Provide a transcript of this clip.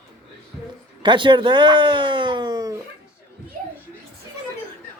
Kaçırdı.